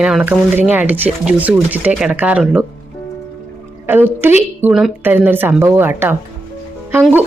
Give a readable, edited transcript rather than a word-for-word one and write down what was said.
ഉണക്കമുന്തിരിങ്ങ അടിച്ച് ജ്യൂസ് കുടിച്ചിട്ടേ കിടക്കാറുള്ളൂ. അത് ഒത്തിരി ഗുണം തരുന്നൊരു സംഭവമാട്ടോ. അങ്കു.